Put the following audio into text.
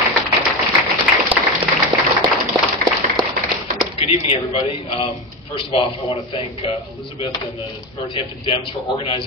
Good evening, everybody. First of all, I want to thank Elizabeth and the Northampton Dems for organizing.